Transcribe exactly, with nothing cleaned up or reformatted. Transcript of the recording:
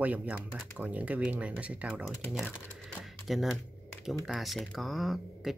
Quay vòng vòng thôi, còn những cái viên này nó sẽ trao đổi cho nhau. Cho nên chúng ta sẽ có cái.